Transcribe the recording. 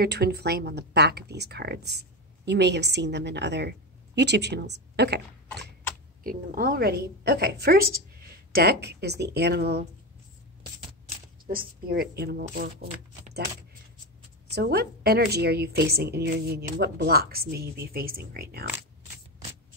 Your twin flame on the back of these cards. You may have seen them in other YouTube channels. Okay, getting them all ready. Okay, first deck is the Spirit Animal Oracle deck. So what energy are you facing in your union? What blocks may you be facing right now?